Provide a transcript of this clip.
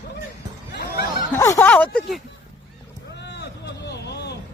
어떡해.